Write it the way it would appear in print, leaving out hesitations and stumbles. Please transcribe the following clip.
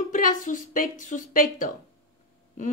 Prea suspect, suspectă.